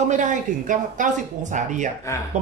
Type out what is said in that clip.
ไม่ได้ถึง90 องศาดีอ่ะ